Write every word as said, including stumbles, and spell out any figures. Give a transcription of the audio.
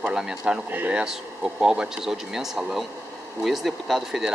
Parlamentar no Congresso, o qual batizou de Mensalão, o ex-deputado federal.